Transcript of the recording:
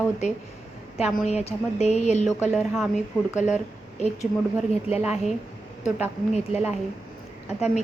होते, त्यामुळे याच्यामध्ये येल्लो कलर हा आम्ही फूड कलर एक चिमूटभर घेतलेला आहे, तो टाकून घेतलेला आहे. आता.